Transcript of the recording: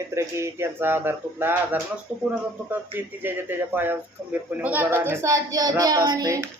मित्र की त्यांचा आधार तुटला. आधार नसतो कोणाचा तुटत, ते ज्याच्या त्याच्या पायावर खंबीरपणे उभा बघ आता जसं राहत देवाने असते.